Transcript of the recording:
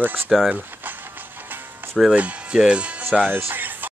Looks done. It's really good size.